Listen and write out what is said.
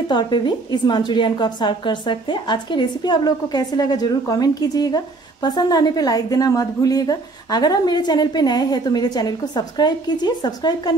तौर पे भी इस मंचूरियन को आप सर्व कर सकते हैं। आज की रेसिपी आप लोग को कैसे लगा जरूर कमेंट कीजिएगा। पसंद आने पे लाइक देना मत भूलिएगा। अगर आप मेरे चैनल पे नए हैं तो मेरे चैनल को सब्सक्राइब कीजिए। सब्सक्राइब करने।